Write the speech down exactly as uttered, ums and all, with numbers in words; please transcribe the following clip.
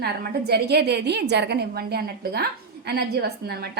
అనమాట. జరిగేదేది జరగనివ్వండి అన్నట్లుగా ఎనర్జీ వస్తుంది అనమాట.